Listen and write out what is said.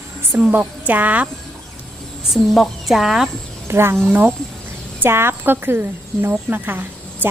สมบกจ๊าบ สมบกจ๊าบ รังนก จ๊าบก็คือนกนะคะ